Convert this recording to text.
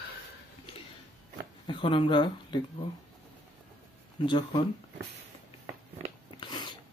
এখন আমরা লিখব যখন।